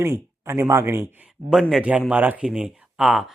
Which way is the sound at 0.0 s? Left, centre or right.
Right.